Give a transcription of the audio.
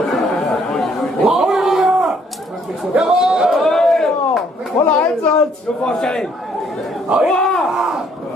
Jawohl! Voller Einsatz! Vorstellen! Ja!